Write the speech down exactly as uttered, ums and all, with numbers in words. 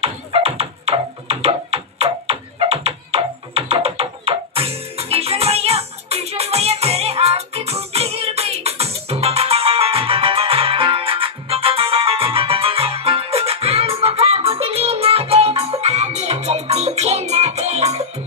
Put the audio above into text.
किशन भैया, किशन भैया, मेरे आम की गुठली गिर गई। आम को खा गुठली ना देख, आगे चल पीछे ना देख।